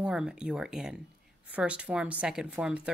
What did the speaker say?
Form you're in. First form, second form, third.